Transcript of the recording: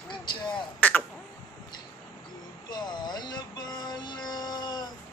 Gopala Bala.